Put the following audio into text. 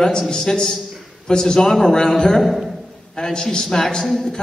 He sits, puts his arm around her, and she smacks him.